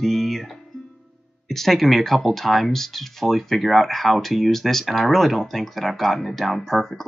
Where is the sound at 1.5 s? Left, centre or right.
Centre.